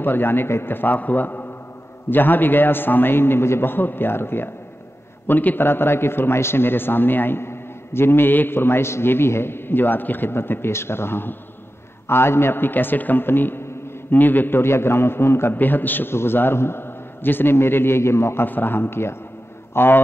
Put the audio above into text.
पर जाने का इत्तेफाक हुआ। जहाँ भी गया सामईन ने मुझे बहुत प्यार दिया। उनकी तरह तरह की फरमाइशें मेरे सामने आईं, जिनमें एक फरमाइश ये भी है जो आपकी खिदमत में पेश कर रहा हूँ। आज मैं अपनी cassette company New Victoria Gramophone का बेहद शुक्रगुज़ार हूँ, जिसने मेरे लिए ये मौका फ़राहम किया और।